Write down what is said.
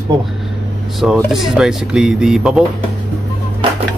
So this is basically the bubble.